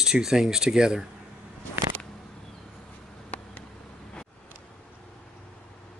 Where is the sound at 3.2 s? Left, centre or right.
Left.